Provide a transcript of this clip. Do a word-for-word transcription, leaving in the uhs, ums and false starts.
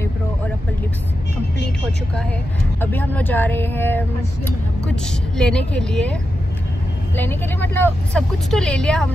Eyebrow और upper lips complete हो चुका है। अभी हम लोग जा रहे हैं कुछ लेने के लिए। लेने के लिए मतलब सब कुछ तो ले लिया हम।